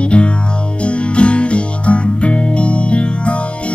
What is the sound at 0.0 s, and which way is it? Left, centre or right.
Music, left.